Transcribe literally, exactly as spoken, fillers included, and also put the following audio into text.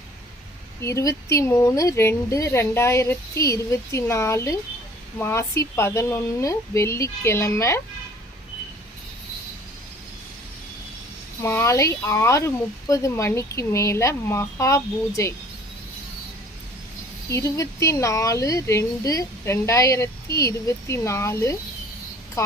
இருபத்தி மூணு ரெண்டு ரெண்டாயிரத்தி இருபத்தி நாலு மாசி பதினொன்று வெள்ளிக்கிழமை மாலை ஆறு முப்பது மணிக்கு மேலே மகா பூஜை. இருபத்தி நாலு ரெண்டு ரெண்டாயிரத்தி இருபத்தி நாலு.